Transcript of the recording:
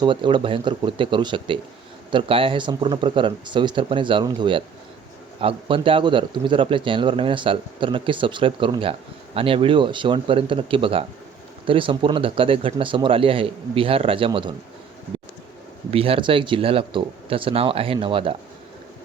सोबत एवढं भयंकर कृत्य करू शकते. तर काय आहे संपूर्ण प्रकरण, सविस्तरपणे जाणून घेऊयात. पण त्या अगोदर तुम्ही जर आपल्या चॅनलवर नवीन असाल तर नक्कीच सबस्क्राईब करून घ्या आणि या व्हिडिओ शेवटपर्यंत नक्की बघा. तरी संपूर्ण धक्कादायक घटना समोर आली आहे बिहार राज्यामधून. बिहारचा एक जिल्हा लागतो, त्याचं नाव आहे नवादा.